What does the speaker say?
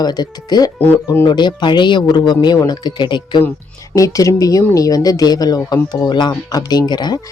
ஐராவதத்துக்கு உன்னுடைய பழைய உருவமே உனக்கு கிடைக்கும், நீ திரும்பியும் நீ வந்து தேவலோகம் போகலாம் அப்படிங்கிற.